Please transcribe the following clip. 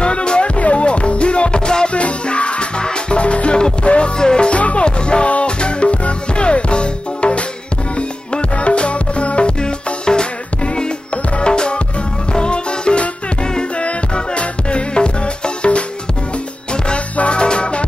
Turn the radio on. You don't stop it. 444 said, come on, y'all. Yeah. Well, let's talk about you and me. Let's talk about all the good things and the bad things. Well, let's talk about.